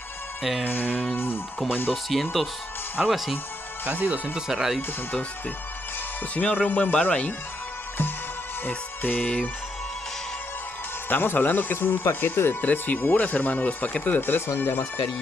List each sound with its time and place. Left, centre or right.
0.4 s music: centre
0.7 s speech: left
1.1 s music: left
1.7 s speech: left
3.0 s speech: centre
3.9 s speech: right
4.5 s speech: centre
6.3 s speech: left
8.6 s music: left
11.1 s speech: left